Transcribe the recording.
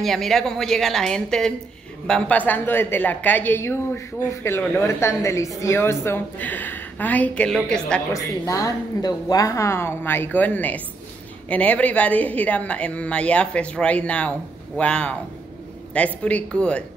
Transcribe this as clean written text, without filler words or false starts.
Mira cómo llega la gente, van pasando desde la calle y uff, uf, el olor tan delicioso. Ay, qué es lo que está cocinando. Wow, my goodness. And everybody here in my office right now. Wow, that's pretty good.